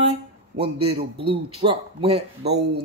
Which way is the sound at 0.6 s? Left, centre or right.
Centre.